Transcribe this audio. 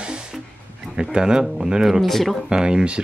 일단은 오늘은 이렇게 임시로? 임시로.